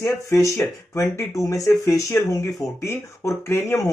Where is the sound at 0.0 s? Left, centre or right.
Left.